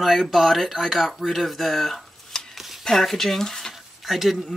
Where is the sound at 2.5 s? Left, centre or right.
Centre.